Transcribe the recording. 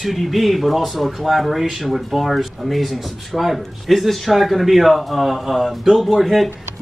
2DB, but also a collaboration with Bar's amazing subscribers. Is this track going to be a Billboard hit?